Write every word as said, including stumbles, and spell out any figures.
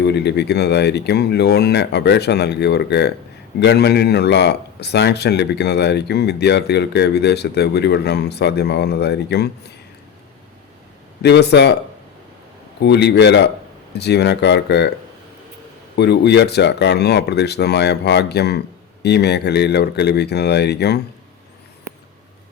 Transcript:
ജോലി ലഭിക്കുന്നതായിരിക്കും. ലോണിന് അപേക്ഷ നൽകിയവർക്ക് ഗവൺമെൻറ്റിനുള്ള സാങ്ഷൻ ലഭിക്കുന്നതായിരിക്കും. വിദ്യാർത്ഥികൾക്ക് വിദേശത്ത് ഉപരിപഠനം സാധ്യമാകുന്നതായിരിക്കും. ദിവസ കൂലി വേല ജീവനക്കാർക്ക് ഒരു ഉയർച്ച കാണുന്നു. അപ്രതീക്ഷിതമായ ഭാഗ്യം ഈ മേഖലയിൽ അവർക്ക് ലഭിക്കുന്നതായിരിക്കും.